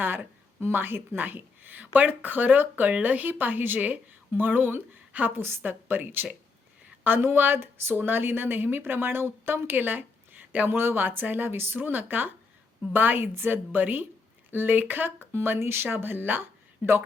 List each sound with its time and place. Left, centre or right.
0.0 s a woman's voice: right
5.1 s a woman's voice: right
5.4 s a woman's voice: right
10.7 s a woman's voice: right
15.3 s speech: right